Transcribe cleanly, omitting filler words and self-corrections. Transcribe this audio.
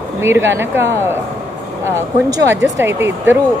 మీరు కనుక కొంచెం అడ్జస్ట్ అయితే ఇద్దరు.